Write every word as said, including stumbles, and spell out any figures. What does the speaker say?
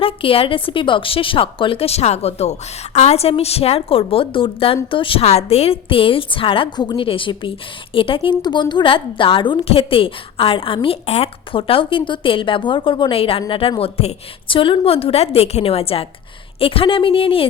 Care recipe বক্সে সকলকে স্বাগত। আজ আমি শেয়ার করব দুর্দান্ত স্বাদের তেল ছাড়া ঘুগনি রেসিপি। এটা কিন্তু বন্ধুরা দারুণ খেতে, আর আমি এক ফোঁটাও কিন্তু তেল ব্যবহার করব না এই রান্নাটার মধ্যে। চলুন বন্ধুরা, দেখে নেওয়া যাক। এখানে আমি নিয়ে নিয়েছি।